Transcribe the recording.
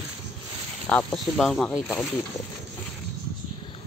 Tapos iba makita ko dito.